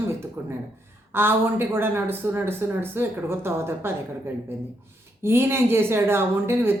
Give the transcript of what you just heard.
వెతుక్కున్నాడు. ఆ ఒంటి కూడా నడుస్తూ నడుస్తూ నడుస్తూ ఎక్కడికో తోవ తప్ప అది ఎక్కడికి వెళ్ళిపోయింది. ఈయన ఏం చేశాడు, ఆ ఒంటిని.